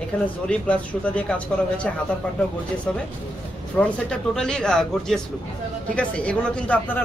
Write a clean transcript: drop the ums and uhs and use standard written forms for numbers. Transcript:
এখানে জরি প্লাস সুতা দিয়ে কাজ করা হয়েছে, হাতার পাটটাও গর্জিয়াস হবে, ফ্রন্ট সাইডটা totally gorgeous look, ঠিক আছে। এগুলো কিন্তু আপনারা